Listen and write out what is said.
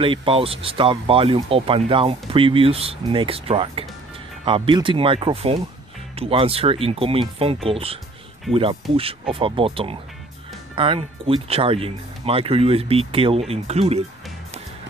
Play, pause, stop, volume up and down, previous, next track. A built-in microphone to answer incoming phone calls with a push of a button, and quick charging, micro USB cable included.